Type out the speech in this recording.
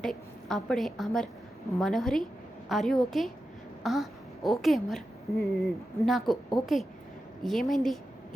అప్పుడే అమర్, మనోహరి, are you okay? Okay Amar, నాకు okay. ఏమైంది?